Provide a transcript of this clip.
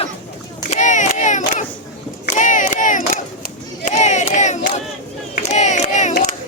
Теремок! Теремок! Теремок! Теремок!